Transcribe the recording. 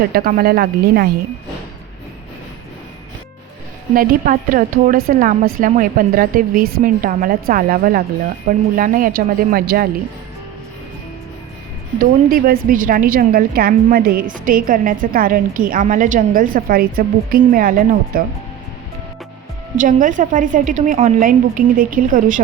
चटक आम्हाला लागली नाही. नदीपात्र थोडंसं लांब असल्यामुळे 15 ते 20 मिनटं आम्हाला चालावं लागलं, पण मुलांना याच्यामध्ये मजा आली. 2 दिवस बिजरानी जंगल कॅम्पमध्ये स्टे करण्याचं कारण की आम्हाला जंगल सफारीचं बुकिंग मिळालं नव्हतं. जंगल सफारीसाठी तुम्ही ऑनलाईन बुकिंग देखील करू शकता.